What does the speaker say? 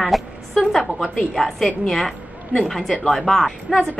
ซึ่งจากปกติอะเซตเนี้ย 1,700 บาท น่าจะ